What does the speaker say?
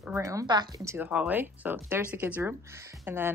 room back into the hallway. So there's the kids' room. And then